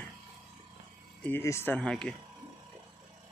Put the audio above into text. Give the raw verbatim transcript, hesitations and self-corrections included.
ये इस तरह के।